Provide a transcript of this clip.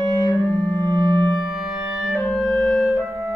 (no speech)